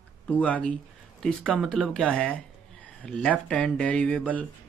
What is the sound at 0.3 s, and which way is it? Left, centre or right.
Speech, centre.